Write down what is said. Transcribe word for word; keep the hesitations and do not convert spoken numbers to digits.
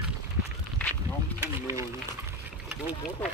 લેવો છે. બહુ મોટો.